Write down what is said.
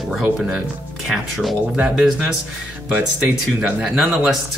We're hoping to capture all of that business, but stay tuned on that. Nonetheless, it's